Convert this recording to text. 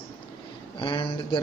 And the